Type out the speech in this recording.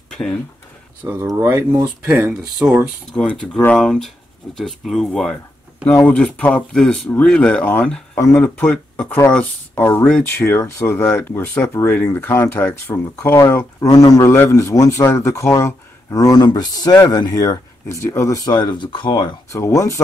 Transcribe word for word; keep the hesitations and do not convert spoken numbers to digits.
pin. So the rightmost pin, the source, is going to ground with this blue wire. Now we'll just pop this relay on. I'm going to put across our ridge here so that we're separating the contacts from the coil. Row number eleven is one side of the coil, and row number seven here is the other side of the coil. So one side